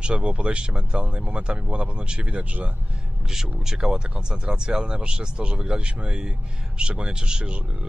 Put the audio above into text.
Trzeba było podejście mentalne i momentami było na pewno dzisiaj widać, że gdzieś uciekała ta koncentracja, ale najważniejsze jest to, że wygraliśmy i szczególnie cieszę się,